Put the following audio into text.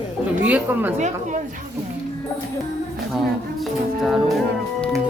좀 위에 것만 살까? 위에 것만 사 그냥. 저 진짜로.